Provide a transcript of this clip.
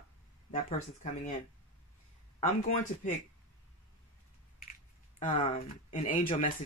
That person's coming in. I'm going to pick an angel message.